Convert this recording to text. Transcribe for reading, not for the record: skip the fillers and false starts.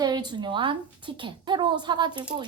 제일 중요한 티켓 새로 사가지고.